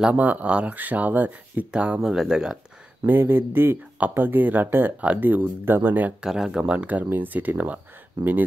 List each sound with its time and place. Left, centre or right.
0.1 s speech: right
3.1 s speech: right
6.2 s speech: centre; by 7.8 s right